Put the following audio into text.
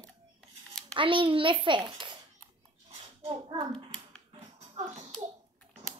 I mean mythic. Wait, come. Oh shit.